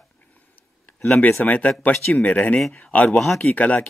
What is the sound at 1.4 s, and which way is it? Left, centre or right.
Speech, left.